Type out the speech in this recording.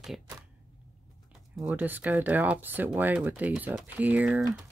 We'll just go the opposite way with these up here.